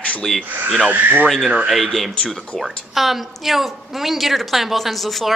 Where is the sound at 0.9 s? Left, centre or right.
Right.